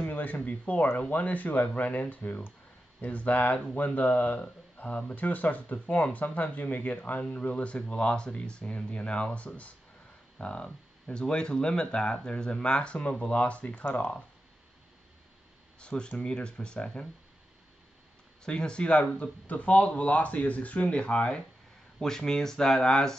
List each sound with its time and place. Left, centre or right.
0.0 s speech: left
15.8 s speech: left
18.4 s speech: centre